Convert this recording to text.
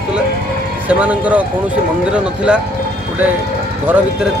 ସେମାନଙ୍କର କୌଣସି ମନ୍ଦିର ନଥିଲା, ଗୋଟେ ଘର ଭିତରେ।